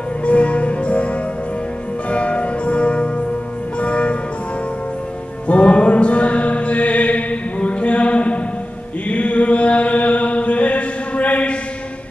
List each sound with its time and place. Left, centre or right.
0.2 s music: left
5.5 s mantra: left
9.1 s chant: left